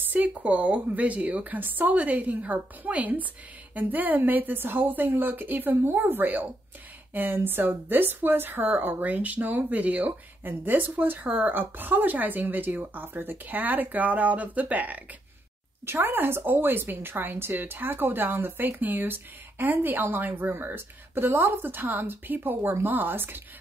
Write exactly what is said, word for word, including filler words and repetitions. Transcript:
Sequel video consolidating her points and then made this whole thing look even more real. And so this was her original video, and this was her apologizing video after the cat got out of the bag. China has always been trying to tackle down the fake news and the online rumors, but a lot of the times people were masked.